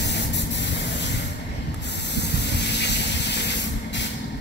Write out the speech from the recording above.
(no speech)